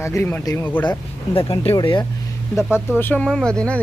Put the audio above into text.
Agreement இவங்க கூட இந்த கண்ட்ரியோடைய. இந்த 10 வருஷமும் பார்த்திங்கன்னா.